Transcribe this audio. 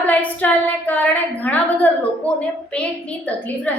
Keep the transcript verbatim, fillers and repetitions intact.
લાઈફસ્ટાઈલને કારણે ઘણા બધા લોકોને પેટની તકલીફ રહે.